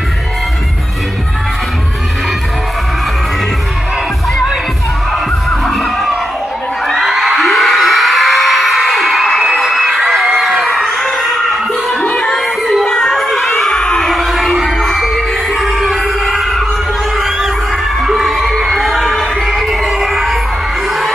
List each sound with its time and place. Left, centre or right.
5.5 s music: centre
6.9 s crowd: centre
12.0 s music: centre
12.3 s music: centre
12.8 s crowd: centre
14.1 s music: centre
18.0 s crowd: centre